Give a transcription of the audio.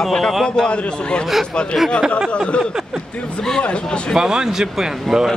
А по какому адресу можно посмотреть? Ты забываешь. По One Japan. Давай.